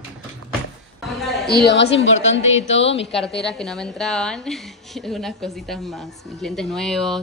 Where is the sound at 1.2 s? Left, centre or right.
Centre.